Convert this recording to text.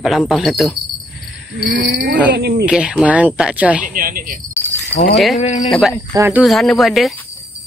Dapat lampang satu. Okey, mantap coy. Ada? Dapat. Ha, tu sana pun ada.